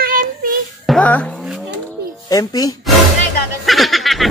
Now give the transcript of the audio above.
MP. Ha? MP?